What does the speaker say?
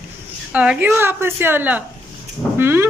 आ गए हो वापस वाला।